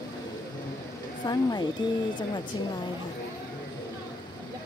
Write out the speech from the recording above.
สร้างใหม่ที่จังหวัดเชียงรายค่ะ